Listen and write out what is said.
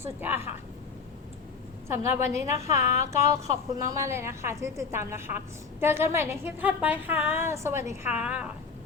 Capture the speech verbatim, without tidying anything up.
สุดยอดค่ะ สำหรับวันนี้นะคะ ก็ขอบคุณมาก ๆ เลยนะคะ ที่ติดตามนะคะ เจอกันใหม่ในคลิปถัดไปค่ะ สวัสดีค่ะ